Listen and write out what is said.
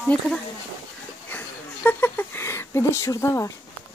Ne kadar? Bir de şurada var.